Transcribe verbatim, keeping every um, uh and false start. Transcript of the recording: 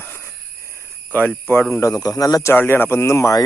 കാൽപ്പാടുണ്ടോ നോക്കുക. നല്ല ചളിയാണ്. അപ്പം ഇന്ന് മഴ.